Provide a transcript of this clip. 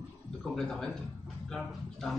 Completamente, claro. Están.